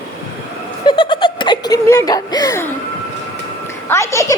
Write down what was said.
কি নিয়ে গান? আয়, কে কে।